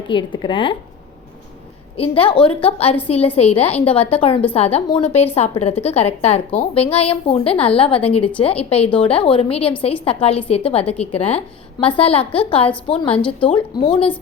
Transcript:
எடுத்துக்கிறேன். இந்த ஒரு கப் அரிசியில் செய்கிற இந்த வத்த குழம்பு சாதம் 3 பேர் சாப்பிட்றதுக்கு கரெக்டாக இருக்கும். வெங்காயம் பூண்டு நல்லா வதங்கிடுச்சு. இப்போ இதோட ஒரு மீடியம் சைஸ் தக்காளி சேர்த்து வதக்கிக்கிறேன். மசாலாக்கு 1/4 ஸ்பூன் மஞ்சத்தூள், 3